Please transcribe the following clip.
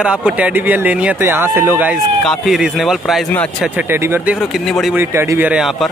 अगर आपको teddy bear लेनी है तो यहाँ से लो गाइस, काफ़ी रीजनेबल प्राइस में अच्छे अच्छे टेडी बियर। देख रहे हो कितनी बड़ी बड़ी टेडी बियर है यहाँ पर।